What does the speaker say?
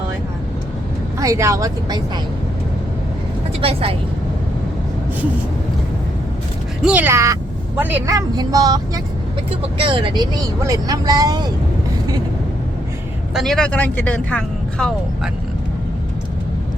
อยค่ะ ให้ดาวว่าสิไปใส่ ว่าสิไปใส่ นี่ล่ะบ่เล่นน้ำเห็นบ่ยังเป็นคือบักเกอร์ล่ะเด้นี่บ่เล่นน้ำเลย ตอนนี้เรากำลังจะเดินทางเข้าอัน